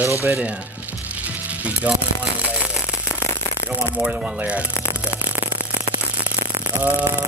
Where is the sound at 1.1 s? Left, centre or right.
Right.